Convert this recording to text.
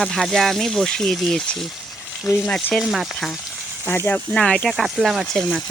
ভাজা আমি বসিয়ে দিয়েছি, রুই মাছের মাথা ভাজা, না এটা কাতলা মাছের মাথা।